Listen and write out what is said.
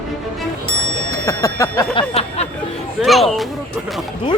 내가 억울할 거야. 놀.